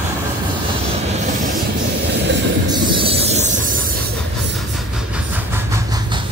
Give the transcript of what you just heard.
(no speech)